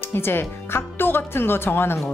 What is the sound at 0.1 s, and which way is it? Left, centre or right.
Speech, left.